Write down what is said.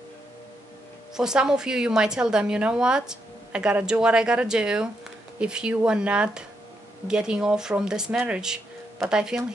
For some of you, you might tell them, you know what? I gotta do what I gotta do if you are not getting off from this marriage. But I feel